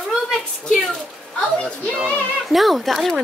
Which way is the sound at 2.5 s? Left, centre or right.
Centre.